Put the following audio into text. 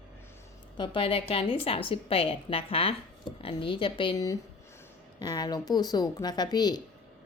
ต่อไปรายการที่ 38 นะคะ อันนี้จะเป็น หลวงปู่สุขนะคะพี่